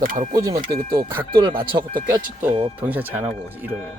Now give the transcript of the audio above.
바로 꽂으면 또 각도를 맞춰갖고 또 꼈지. 또 병샷 안 하고 일을.